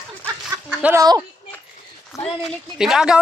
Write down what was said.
Tara oh. Igagaw.